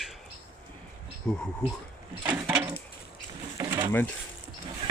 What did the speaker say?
Huhuhu. Moment.